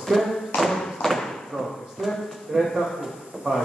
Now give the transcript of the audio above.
Step, rock, step, rock, step, dreta, hook, 5.